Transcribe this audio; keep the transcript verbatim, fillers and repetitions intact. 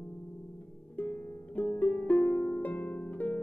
(no speech)